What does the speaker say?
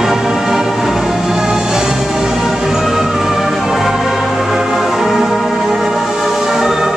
(no speech)